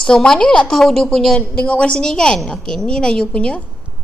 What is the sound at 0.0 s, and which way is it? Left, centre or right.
A woman's voice, centre.